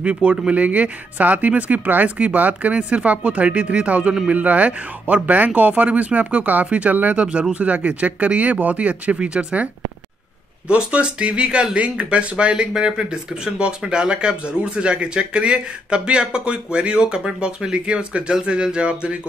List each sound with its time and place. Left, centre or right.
0.0 s speech: right
10.7 s speech: right